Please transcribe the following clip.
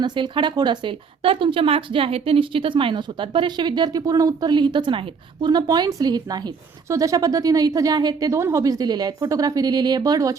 नसेल, खाडाखोड असेल, तर तुमचे मार्क्स जे आहेत ते निश्चितच मायनस होतात. बरेचसे विद्यार्थी पूर्ण उत्तर लिहितच नाहीत, पूर्ण पॉईंट्स लिहित नाहीत. सो जशा पद्धतीनं इथं जे आहेत ते दोन हॉबीज दिलेले आहेत, फोटोग्राफी दिलेली आहे, बर्ड वॉचिंग.